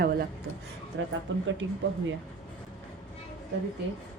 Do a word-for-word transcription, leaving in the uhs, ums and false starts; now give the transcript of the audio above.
घ्यावं लागतं. तर आता आपण कटिंग पाहूया. तर इथे.